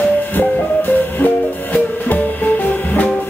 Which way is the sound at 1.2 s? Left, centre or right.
Left.